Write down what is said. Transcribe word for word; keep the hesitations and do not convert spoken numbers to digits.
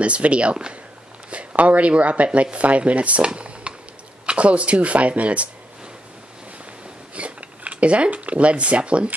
This video. Already we're up at like five minutes, so close to five minutes. Is that Led Zeppelin?